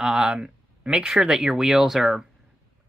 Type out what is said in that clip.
Make sure that your wheels are